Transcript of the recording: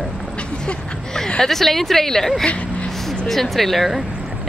Het is alleen een trailer. Het is een thriller.